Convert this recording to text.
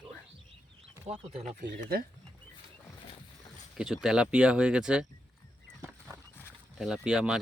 কত তেলাপিয়া এটাতে? কিছু তেলাপিয়া হয়ে গেছে, তেলাপিয়া মাছ।